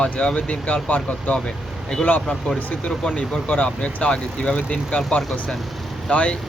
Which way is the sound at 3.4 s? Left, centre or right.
Left.